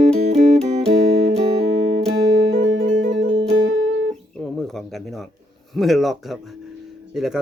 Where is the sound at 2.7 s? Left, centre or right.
Right.